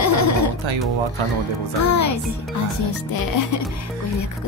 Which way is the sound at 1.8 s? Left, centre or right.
Left.